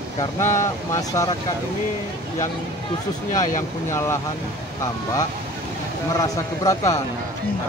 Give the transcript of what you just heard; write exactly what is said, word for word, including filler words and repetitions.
Karena masyarakat ini yang khususnya yang punya lahan tambak merasa keberatan.